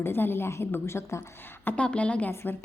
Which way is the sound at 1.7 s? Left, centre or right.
Left.